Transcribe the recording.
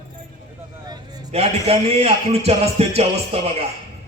या ठिकाणी अकलूजच्या रस्त्याची अवस्था बघा.